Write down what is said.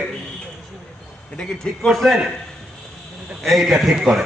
এটা কি ঠিক করছেন? এইটা ঠিক করেন।